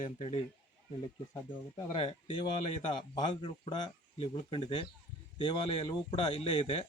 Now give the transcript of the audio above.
ಅಂತೇಳಿ ಹೇಳಲಿಕ್ಕೆ ಸಾಧ್ಯವಾಗುತ್ತೆ. ಆದರೆ ದೇವಾಲಯದ ಭಾಗಗಳು ಕೂಡ ಇಲ್ಲಿ ಉಳ್ಕೊಂಡಿದೆ. ದೇವಾಲಯ ಎಲ್ಲವೂ ಕೂಡ ಇಲ್ಲೇ ಇದೆ.